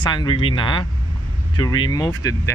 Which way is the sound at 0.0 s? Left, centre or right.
Centre.